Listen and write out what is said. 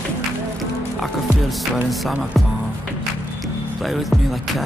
I can feel the sweat inside my palm. Play with me like cats.